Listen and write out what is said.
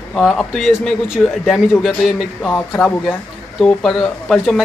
अब तो ये इसमें कुछ डैमेज हो गया तो ये ख़राब हो गया है। तो पर जब मैंने।